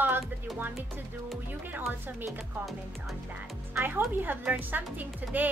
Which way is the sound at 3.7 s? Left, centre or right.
Right.